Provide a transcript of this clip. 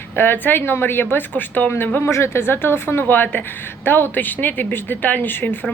Цей номер є безкоштовним. Ви можете зателефонувати та уточнити більш детальнішу інформацію.